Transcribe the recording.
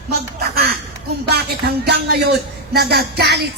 Magtaka kung bakit hanggang ngayon nagagalit.